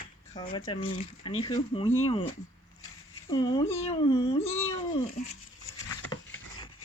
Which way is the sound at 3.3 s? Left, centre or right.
Centre.